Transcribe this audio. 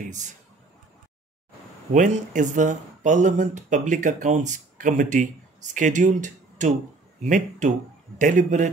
When is the Parliament Public Accounts Committee scheduled to meet to deliberate?